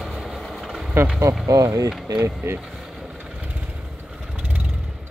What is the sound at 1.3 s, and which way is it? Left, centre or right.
Speech, right.